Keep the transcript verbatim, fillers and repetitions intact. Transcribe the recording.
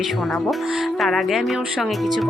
শোনাবো। তার আগে আমি ওর সঙ্গে কিছু।